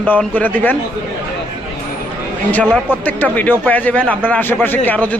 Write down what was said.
On করে দিবেন, ইনশাল্লাহ প্রত্যেকটা ভিডিও পেয়ে যাবেন। আপনার আশেপাশে কি আরো যদি।